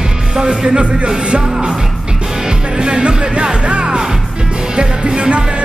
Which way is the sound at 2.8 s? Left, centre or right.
Right.